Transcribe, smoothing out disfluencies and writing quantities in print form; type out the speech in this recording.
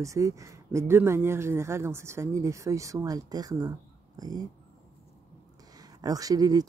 Mais de manière générale, dans cette famille, les feuilles sont alternes. Voyez? Alors chez les